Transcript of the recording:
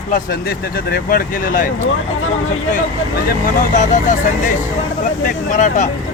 आपला संदेश त्याच्यात रेकॉर्ड केलेला आहे. आपण बघू शकतोय, म्हणजे मनोज दादाचा संदेश प्रत्येक मराठा.